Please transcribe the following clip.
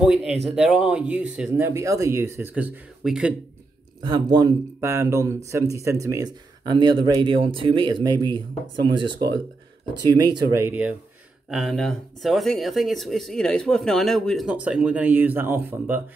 Point is that there are uses, and there'll be other uses, because we could have one band on 70 centimeters and the other radio on 2 meters. Maybe someone's just got a 2 meter radio. And so I think it's you know, it's worth knowing. I know it's not something we're going to use that often, but